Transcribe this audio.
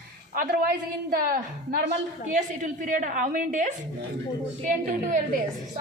Otherwise, in the normal case, it will period how many days? 10 to 12 days.